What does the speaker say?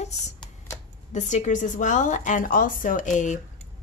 The stickers as well, and also a